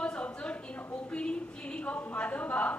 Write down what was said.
Was observed in OPD clinic of Madhavbaug.